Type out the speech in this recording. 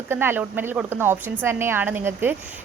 കൊടുക്കുന്ന അലോട്ട്മെൻറ്റിൽ കൊടുക്കുന്ന ഓപ്ഷൻസ് തന്നെയാണ് നിങ്ങൾക്ക്.